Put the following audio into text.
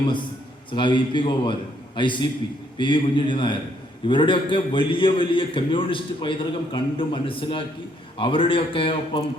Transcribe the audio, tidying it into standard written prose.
MS, സഖാവ് EP Gopalan, ICP, PV Kunhunni Nair, ഇവരുടെയൊക്കെ വലിയ വലിയ കമ്മ്യൂണിസ്റ്റ് പൈതൃകം കണ്ട് മനസ്സിലാക്കി അവരുടെയൊക്കെ ഒപ്പം.